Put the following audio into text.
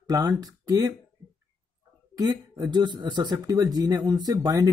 Plant के जो susceptible gene है उनसे बाइंड।